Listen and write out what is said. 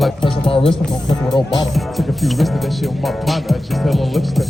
Like pressing my wrist, I'm gon' click with Obama. Took a few risks to that shit with my partner. I just hella lips that.